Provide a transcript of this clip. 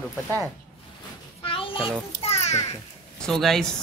पता है। चलो चलते। So guys.